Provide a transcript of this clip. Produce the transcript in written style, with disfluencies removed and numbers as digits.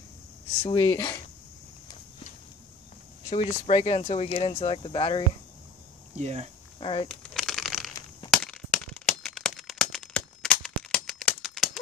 Sweet. Should we just break it until we get into like the battery? Yeah. Alright.